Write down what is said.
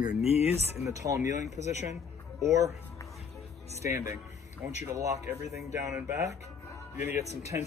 Your knees in the tall kneeling position or standing. I want you to lock everything down and back. You're gonna get some tension.